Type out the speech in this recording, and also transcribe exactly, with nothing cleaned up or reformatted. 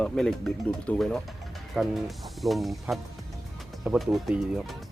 แม่เหล็กดูดดูดประตูไว้เนาะกันลมพัด แล้วประตูตีเนาะ